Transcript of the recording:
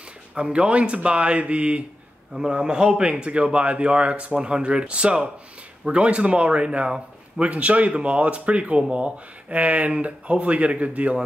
I'm going to buy the, I'm hoping to go buy the RX100. So we're going to the mall right now. We can show you the mall. It's a pretty cool mall, and hopefully get a good deal on.